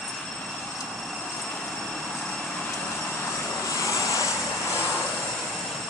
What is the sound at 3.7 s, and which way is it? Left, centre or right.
Vehicle, left.